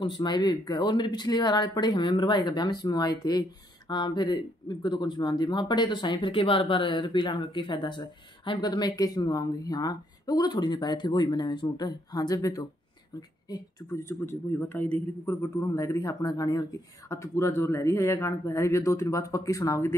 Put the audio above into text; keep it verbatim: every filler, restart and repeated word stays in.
कौन सिमाई भी और मेरे पिछली बार वाले पड़े हमें मेरे भाई का ब्याह में सिमवाए थे। हाँ फिर इनको तो कौन सिमवाती वहाँ पड़े तो सही, फिर के बार बार रुपये लाने का क्या फायदा से। हाँ इनका तो मैं एक ही सिमवाऊंगी। हाँ तो वो थोड़ी नहीं पाए थे वही मैंने सूट। हाँ जब भी तो ए चुप हो चुप हो वही बताई देख रही कुकर बटूरन लग रही है अपना गाने और की अब तो पूरा जोर ले रही है या गाने पे। अरे ये दो तीन बात पक्की सुनाओगी।